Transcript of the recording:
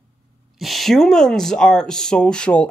Humans are social